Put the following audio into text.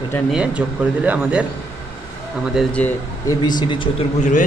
এটা নিয়ে যোগ করে দিলে আমাদের যে ABCD চতুর্ভুজ রয়েছে।